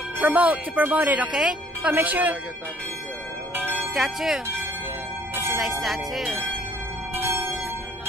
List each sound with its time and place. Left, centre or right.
0.2 s a woman's voice: right
3.5 s bell: right
3.9 s speech: centre
5.6 s speech: centre
7.2 s bell: right